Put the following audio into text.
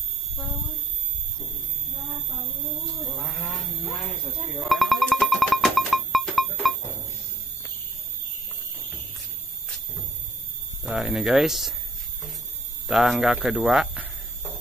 Power. Lah, power. Nah, ini guys, tangga kedua.